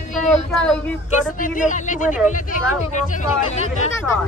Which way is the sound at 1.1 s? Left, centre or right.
Left.